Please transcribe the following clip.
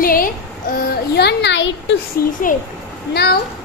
Play your knight to c6. Now